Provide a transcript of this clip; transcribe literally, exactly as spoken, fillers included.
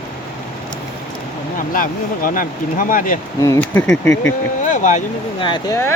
เอาน้ำล้างมือมันก็เอาน้ำกินเข้ามาเด้ อืม เออว่าอยู่นี่คือง่ายแท้